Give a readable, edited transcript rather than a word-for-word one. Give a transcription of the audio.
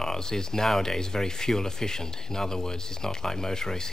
Is nowadays very fuel efficient. In other words, it's not like motor racing.